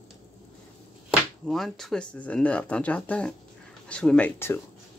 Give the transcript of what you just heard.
One twist is enough, don't y'all think? Should we make two?